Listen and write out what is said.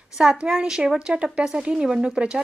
सातव्या आणि शेवटच्या टप्प्यासाठी निवडणूक प्रचार.